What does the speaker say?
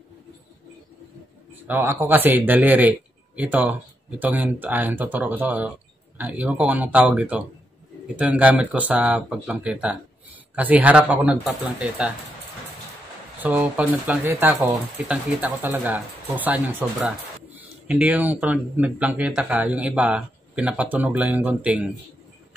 So ako kasi daliri, itong tuturo ko to, iwan ko kung anong tawag dito. Ito yung gamit ko sa pagplangketa. Kasi harap ako nagpaplangketa. So pag nagplangketa ako, kitang-kita ko talaga kung saan yung sobra. Hindi yung pag nagplangketa ka, yung iba, pinapatunog lang yung gunting.